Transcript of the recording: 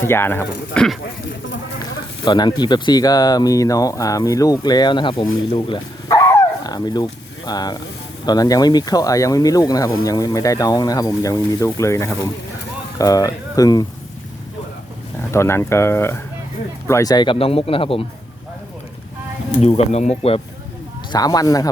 ยานะครับผม ตอนนั้นพี่เป๊ปซี่ก็มีน้องมีลูกแล้วนะครับ ผมมีลูกแล้ว มีลูก ตอนนั้นยังไม่มีครอบยังไม่มีลูกนะครับ ผมยังไม่ได้น้องนะครับ ผมยังไม่มีลูกเลยนะครับ ผม ก็เพิ่ง ตอนนั้นก็ ปล่อยใจกับน้องมุกนะครับ ผม อยู่กับน้องมุกแบบ3 วันนะครับ